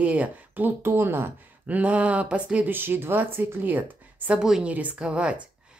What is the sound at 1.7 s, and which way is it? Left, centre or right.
Speech, right.